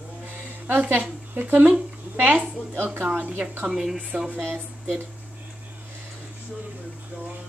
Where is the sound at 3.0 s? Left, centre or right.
Right.